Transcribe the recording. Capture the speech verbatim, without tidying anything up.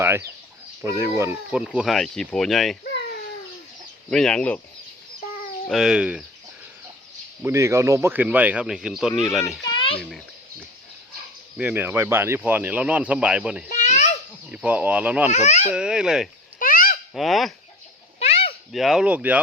าย พ่อใจอ้วนคนคู่หายขี่โผใหญ่ ไม่หยังลูก เออ มื้อนี้ก็เอานมมาขึ้นไว้ครับนี่ขึ้นต้นนี้แล้วนี่นี่นี่นี่ เนี่ยเนี่ยไว้บ้านอีพอนี่เรานอนสำบายบ่นี่ อีพออ๋อเรานอนสบเสยเลย ฮะ เดี๋ยวลูกเดี๋ยว